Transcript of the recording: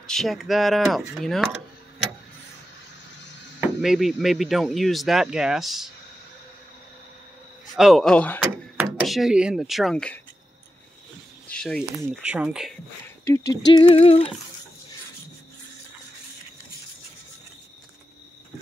Check that out, you know? Maybe don't use that gas. Oh, I'll show you in the trunk. Show you in the trunk. Do, do, do.